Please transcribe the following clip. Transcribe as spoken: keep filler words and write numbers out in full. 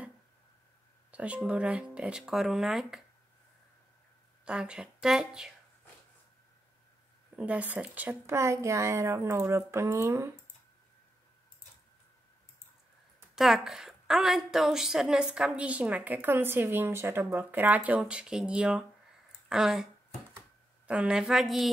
Což bude pět korunek. Takže teď deset čepek, já je rovnou doplním. Tak, ale to už se dneska blížíme ke konci, vím, že to byl kráťoučký díl, ale to nevadí.